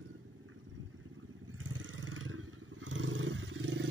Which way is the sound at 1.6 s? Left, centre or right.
Right.